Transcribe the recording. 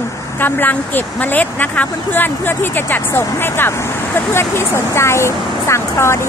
กำลังเก็บเมล็ดนะคะเพื่อนๆเพื่อที่จะจัดส่งให้กับเพื่อนๆที่สนใจสั่งคลอเดี